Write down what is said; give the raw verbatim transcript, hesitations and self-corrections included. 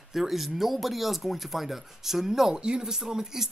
There is nobody else going to find out. So no, even if a settlement is